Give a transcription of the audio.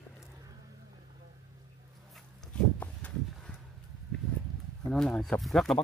Nó là sụp rất là bất.